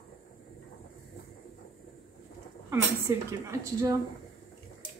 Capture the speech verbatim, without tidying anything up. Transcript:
Hemen sirkemi açacağım.